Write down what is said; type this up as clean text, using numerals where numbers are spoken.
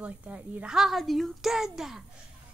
Like that, Nina. How do you get that?